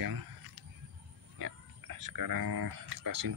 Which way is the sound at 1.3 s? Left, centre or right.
Right.